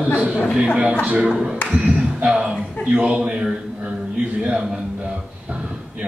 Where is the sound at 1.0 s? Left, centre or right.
Right.